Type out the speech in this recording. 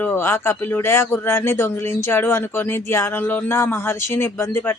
ఆ కపిలుడే ఆ గుర్రాన్ని దొంగిలించాడు అనుకొని ధ్యానంలో ఉన్న ఆ మహర్షిని ఇబ్బంది.